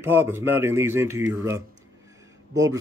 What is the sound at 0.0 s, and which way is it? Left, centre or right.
A man's voice, centre.